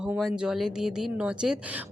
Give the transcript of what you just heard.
প্রবাহমান জলে দিয়ে দিন, নচেত।